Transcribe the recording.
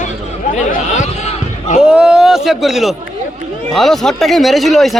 ও save করে দিল, ভালো শটটাকে মেরেছিল ওই।